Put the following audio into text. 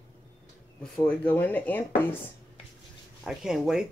Before it go in the empties. I can't wait.